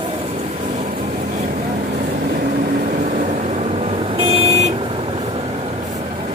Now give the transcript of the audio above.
(no speech)